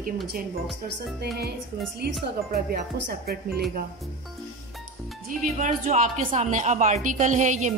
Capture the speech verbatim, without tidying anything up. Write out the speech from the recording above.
कि मुझे इनबॉक्स कर सकते हैं। इसमें स्लीव्स का कपड़ा भी आपको सेपरेट मिलेगा। जी वीवर्स, जो आपके सामने अब आर्टिकल है ये।